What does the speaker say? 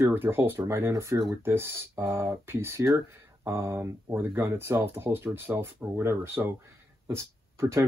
With your holster. It might interfere with this piece here, or the gun itself, the holster itself, or whatever. So let's pretend.